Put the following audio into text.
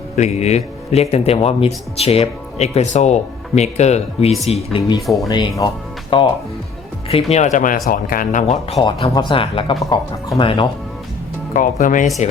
หรือเรียกเต็มๆว่า Miss Chef Espresso Maker V4 หรือ V4 นั่นเองเนาะก็ คลิปนี้เราจะมาสอนการทำถอดทำความสะอาดแล้วก็ประกอบกลับเข้ามาเนาะ ก็เพื่อไม่ให้เสีย